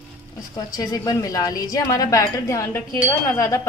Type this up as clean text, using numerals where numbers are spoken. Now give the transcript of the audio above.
इसको अच्छे से एक बार मिला लीजिए। हमारा बैटर ध्यान रखिएगा ना ज़्यादा।